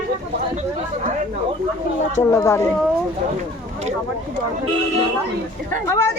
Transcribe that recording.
চললো গাড়ি।